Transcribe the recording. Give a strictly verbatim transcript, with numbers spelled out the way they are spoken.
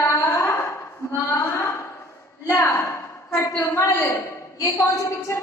म ल, खटमल। ये कौन सी पिक्चर?